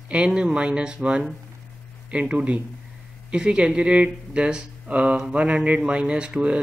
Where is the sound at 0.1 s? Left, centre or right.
Centre.